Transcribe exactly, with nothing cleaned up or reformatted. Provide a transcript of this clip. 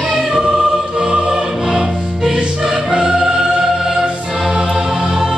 Jutalma, Isten.